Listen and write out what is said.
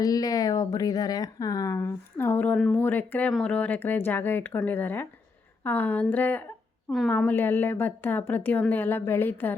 ಅಲ್ಲೇ ಒಬ್ರು ಇದ್ದಾರೆ. ಅವರು ಒಂದು 3 ಎಕರೆ 3.5 ಎಕರೆ ಜಾಗ ಇಟ್ಕೊಂಡಿದ್ದಾರೆ. ಅಂದರೆ ಮಾಮೂಲಿ ಅಲ್ಲೇ ಭತ್ತ ಪ್ರತಿಯೊಂದು ಎಲ್ಲ ಬೆಳೀತಾರೆ.